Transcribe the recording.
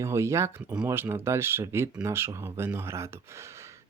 Його як можна далі від нашого винограду.